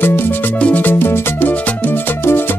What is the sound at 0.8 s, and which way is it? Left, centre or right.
Music, left.